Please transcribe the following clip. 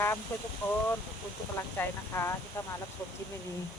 เพื่อนทุกคนขอบคุณทุกกำลังใจนะคะ ที่เข้ามารับชมคลิปนี้.